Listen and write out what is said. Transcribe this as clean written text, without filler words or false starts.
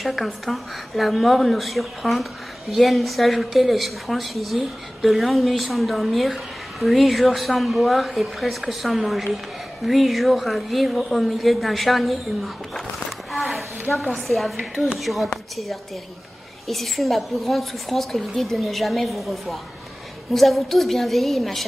Chaque instant la mort nous surprendre, viennent s'ajouter les souffrances physiques, de longues nuits sans dormir, 8 jours sans boire et presque sans manger, 8 jours à vivre au milieu d'un charnier humain. Ah, j'ai bien pensé à vous tous durant toutes ces heures terribles. Et ce fut ma plus grande souffrance que l'idée de ne jamais vous revoir. Nous avons tous bien vieilli, ma chère.